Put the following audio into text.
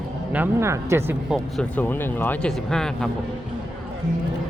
น้ำหนัก 76 ส่วนสูง 175 ครับผม